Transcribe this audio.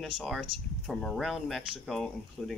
Arts from around Mexico, including